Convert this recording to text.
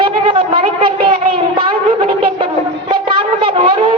மரக்கட்டையையும் தாங்கி பிடிக்கட்டும். இந்த தாங்குதல் ஒரு.